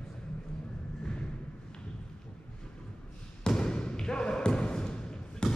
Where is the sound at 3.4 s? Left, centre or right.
Centre.